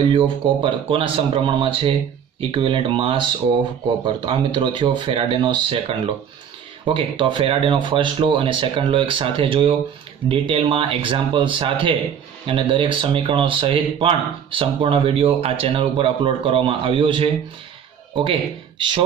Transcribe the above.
Of copper કોના સમપ્રમાણમાં છે? Equivalent mass of copper. તો આ મિત્રો થયો ફેરાડેનો સેકન્ડ લો. ઓકે, તો ફેરાડેનો ફર્સ્ટ લો અને સેકન્ડ લો એક સાથે જોયો, ડિટેલમાં એક્ઝામ્પલ સાથે અને દરેક સમીકરણો સહિત પણ સંપૂર્ણ વિડીયો આ ચેનલ ઉપર અપલોડ કરવામાં આવ્યો છે. ઓકે.